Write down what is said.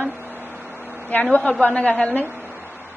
Yani wax walba annagaa helnay.